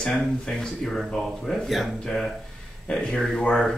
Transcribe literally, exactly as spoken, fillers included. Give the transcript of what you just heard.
N things that you were involved with, Yeah. and uh, here you are.